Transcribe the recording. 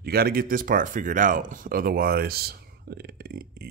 You got to get this part figured out. Otherwise,